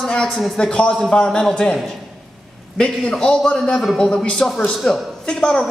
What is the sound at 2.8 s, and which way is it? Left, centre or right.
Speech, centre.